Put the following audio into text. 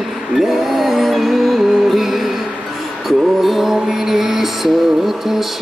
記念日、暦にそっと。